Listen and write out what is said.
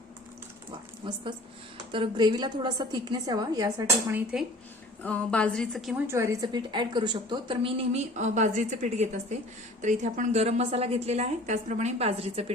वा, मस्तच. तर ग्रेव्हीला थोडासा थिकनेस यावा यासाठी आपण इथे बाजरीचं किंवा ज्वारीचं पीठ ॲड करू शकतो. तर मी नेहमी बाजरीचं पीठ घेत असते. तर इथे आपण गरम मसाला घेतलेला आहे, त्याचप्रमाणे बाजरीचं पीठ.